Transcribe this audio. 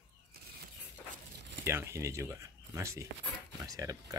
Yang ini juga masih ada bekas.